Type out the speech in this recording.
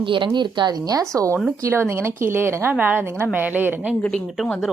இறங்கி இருக்காதீங்க. ஸோ ஒன்று கீழே வந்தீங்கன்னா கீழே இருங்க, மேலே இருந்தீங்கன்னா மேலே இருங்க. இங்கிட்டும் இங்கிட்டும் வந்து.